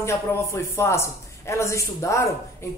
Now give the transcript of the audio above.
Que a prova foi fácil? Elas estudaram?